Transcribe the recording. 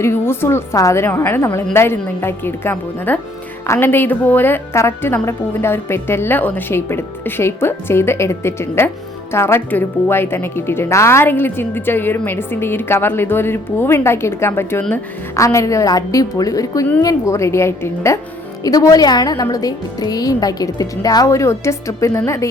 ഒരു യൂസ്ഫുൾ സാധനമാണ് നമ്മൾ എന്തായാലും ഇന്ന് ഉണ്ടാക്കിയെടുക്കാൻ പോകുന്നത്. അങ്ങനെ ഇതുപോലെ കറക്റ്റ് നമ്മുടെ പൂവിന്റെ ആ ഒരു പെറ്റലിൽ ഒന്ന് ഷേപ്പ് ചെയ്ത് എടുത്തിട്ടുണ്ട്. കറക്റ്റ് ഒരു പൂവായി തന്നെ കിട്ടിയിട്ടുണ്ട്. ആരെങ്കിലും ചിന്തിച്ചോ ഈ ഒരു മെഡിസിന്റെ ഈ ഒരു കവറിൽ ഇതുപോലെ ഒരു പൂവ് ഉണ്ടാക്കിയെടുക്കാൻ പറ്റുമെന്ന്? അങ്ങനെ ഒരു അടിപൊളി ഒരു കുഞ്ഞൻ പൂവ് റെഡി ആയിട്ടുണ്ട്. ഇതുപോലെയാണ് നമ്മളിത് ഇത്രയും ഉണ്ടാക്കിയെടുത്തിട്ടുണ്ട്. ആ ഒരു ഒറ്റ സ്ട്രിപ്പിൽ നിന്ന്.